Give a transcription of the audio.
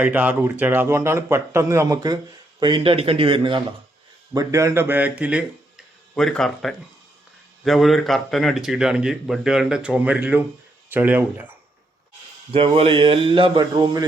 ആയിട്ട് ആകെ വൃത്തിയാക്കുക. അതുകൊണ്ടാണ് പെട്ടെന്ന് നമുക്ക് പെയിന്റ് അടിക്കേണ്ടി വരുന്നത്. കണ്ടോ, ബെഡുകളുടെ ബാക്കിൽ ഒരു കർട്ടൻ, ഇതേപോലെ ഒരു കർട്ടൻ അടിച്ചിടുകയാണെങ്കിൽ ബെഡുകളുടെ ചുമരിലും ചെളിയാവില്ല. ഇതേപോലെ എല്ലാ ബെഡ്റൂമിലും.